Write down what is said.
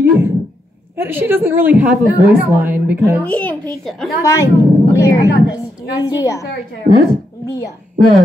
She doesn't really have a voice line because... I'm eating pizza. Fine. Okay, I got this. Leah. What? Leah. Well,